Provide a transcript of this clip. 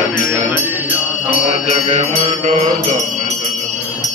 མེད་པའི་ང་རྒྱལ་ཀྱང་། གསང་བ་མཆོག་གི་དངོས་གྲུབ་སྩོལ།